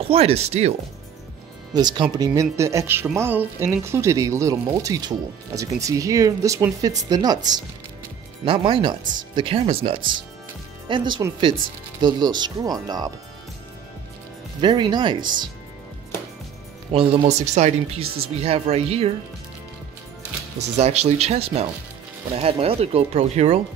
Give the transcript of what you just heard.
Quite a steal. This company meant the extra mile and included a little multi-tool. As you can see here, this one fits the nuts. Not my nuts, the camera's nuts. And this one fits the little screw-on knob. Very nice. One of the most exciting pieces we have right here. This is actually chest mount. When I had my other GoPro Hero,